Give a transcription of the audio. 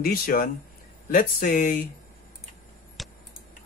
Condition, let's say.